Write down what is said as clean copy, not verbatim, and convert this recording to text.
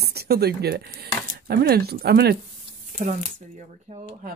Still didn't get it. I'm gonna put on this video. Raquel.